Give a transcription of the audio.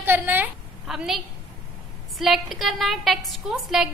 करना है, हमने सिलेक्ट करना है टेक्स्ट को। सिलेक्ट।